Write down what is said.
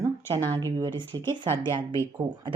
ಚೆನ್ನಾಗಿ ವಿವರಿಸಲಿಕ್ಕೆ ಸಾಧ್ಯ ಆಗಬೇಕು. ಅದರ.